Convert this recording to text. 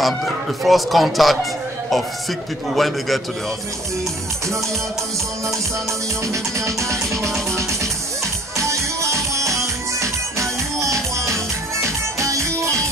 The first contact of sick people when they get to the hospital.